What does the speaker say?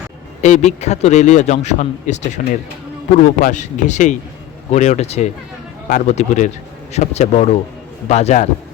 এই বিখ্যাত railway junction স্টেশনের পূর্ব পাশ ঘেঁষেই গড়ে উঠেছে পার্বতীপুরের সবচেয়ে বড় বাজার।